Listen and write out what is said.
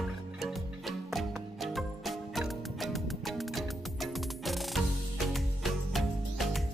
(no speech)